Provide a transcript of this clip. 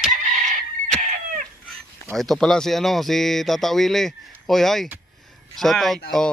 Ah, ito pala si ano, si Tata Willie. Oy, hi. Shout out. Oh.